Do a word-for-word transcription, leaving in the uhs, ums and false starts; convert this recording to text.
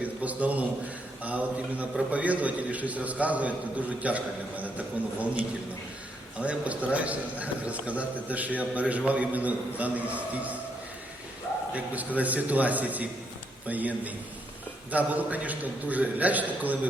В основному, а от именно проповідувати или щось розказувати, то дуже тяжко для мене, так воно волнительно. Але я постараюся розказати те, що я переживав именно в даній, як би сказати, ситуації цій воєнній. Да, було, звісно, дуже лячно, коли ми.